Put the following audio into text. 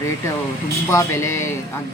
Rate ತುಂಬ ಬೆಲೆ.